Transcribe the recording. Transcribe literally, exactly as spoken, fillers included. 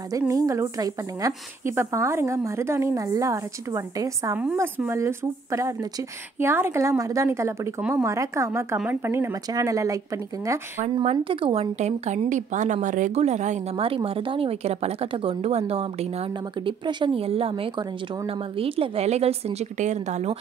நீங்களும் ட்ரை பண்ணுங்கள். இப்போ பாருங்கள், மருதாணி நல்லா அரைச்சிட்டு வந்துட்டு செம்ம ஸ்மெல்லு சூப்பராக இருந்துச்சு. யாருக்கெல்லாம் மருதாணி தலை பிடிக்குமோ மறக்காமல் கமெண்ட் பண்ணி நம்ம சேனலை லைக் பண்ணிக்கோங்க. ஒன் மந்த்துக்கு ஒன் டைம் கண்டிப்பாக நம்ம ரெகுலராக இந்த மாதிரி மருதாணி வைக்கிற பழக்கத்தை கொண்டு வந்தோம் அப்படின்னா நமக்கு டிப்ரெஷன் எல்லாமே குறைஞ்சிரும். நம்ம வீட்டில் வேலைகள் செஞ்சுக்கிட்டே இருந்தாலும்.